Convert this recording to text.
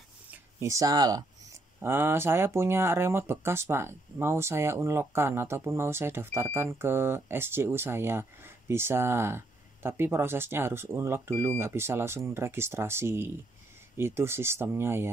Misal saya punya remote bekas Pak, mau saya unlockkan ataupun mau saya daftarkan ke SCU saya, bisa. Tapi prosesnya harus unlock dulu, nggak bisa langsung registrasi. Itu sistemnya ya.